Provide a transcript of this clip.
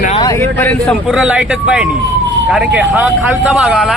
ना इथपर्यंत संपूर्ण लाईटच पाहिजे, कारण की हा खालचा भाग आला.